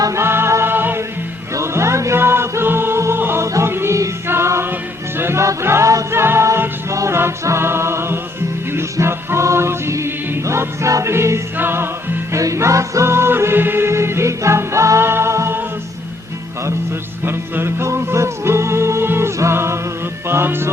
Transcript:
Maj, do namiotu od ogniska trzeba wracać, pora czas. Już nadchodzi nocka bliska, hej Mazury, witam was. Harcerz z harcerką ze wzgórza patrzą.